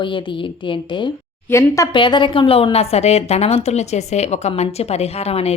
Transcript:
ఏంటి అంటే, ఎంత పేదరికంలో ఉన్నా సరే ధనవంతుల్ని చేసే ఒక మంచి పరిహారం అనేది.